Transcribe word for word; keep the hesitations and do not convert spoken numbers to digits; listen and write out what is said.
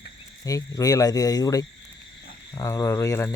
ఏయ్ రొయ్యలు అది ఇది కూడా ఎయ్. ఆ, రొయ్యలన్నీ.